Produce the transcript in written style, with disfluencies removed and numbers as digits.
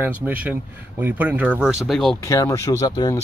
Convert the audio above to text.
Transmission. When you put it into reverse, a big old camera shows up there in the